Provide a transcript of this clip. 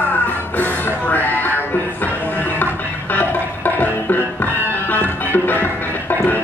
Temporary.